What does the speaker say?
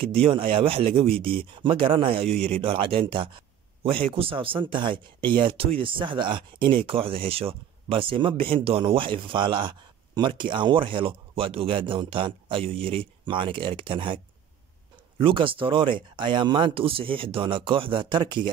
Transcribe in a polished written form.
De Jong ayaa wax laga weydiiyey. Ma garanayo, ayuu yidhi dhoolcadeynta. Waxay ku saabsan tahay ciyaartooyda saxda ah inay kooxda hesho, balse ma bixin doono wax ifafaalo ah. Markii aan war helo waad ogaa doontaan, ayuu yidhi macalinka Erik ten Hag. Lucas Torreira ayaa maanta u saxiixi doona kooxda Tarkiga.